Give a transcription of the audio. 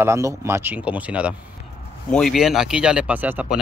Jalando machín como si nada. Muy bien, aquí ya le pasé hasta poner.